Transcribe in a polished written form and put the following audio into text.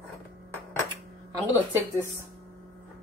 I'm going to take this.